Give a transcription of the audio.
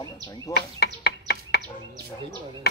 Phải đánh thuốc. Dính vào đây.